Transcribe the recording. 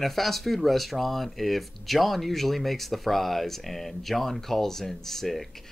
In a fast food restaurant, if John usually makes the fries and John calls in sick,